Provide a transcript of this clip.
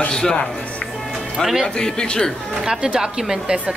All right, we got to take a picture. I have to document this, okay?